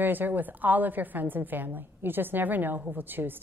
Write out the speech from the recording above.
With all of your friends and family. You just never know who will choose.